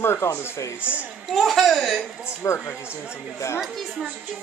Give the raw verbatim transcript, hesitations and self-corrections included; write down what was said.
Smirk on his face. What? Smirk like he's doing something bad. Smirky, smirky.